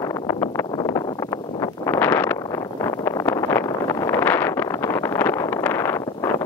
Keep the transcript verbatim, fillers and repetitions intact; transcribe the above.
(no speech)